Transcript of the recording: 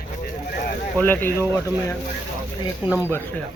Quality જોવો તમે, એક નંબર છે.